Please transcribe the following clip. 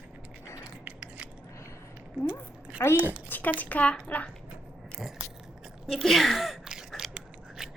응? 아이, 치카치카. 라. 이삐야.